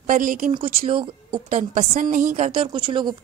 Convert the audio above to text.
पर लेकिन कुछ लोग उबटन पसंद नहीं करते और कुछ लोग।